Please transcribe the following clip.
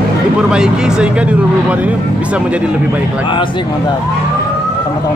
Diperbaiki sehingga di 2024 ini bisa menjadi lebih baik lagi. Asik, mantap. Teman-teman.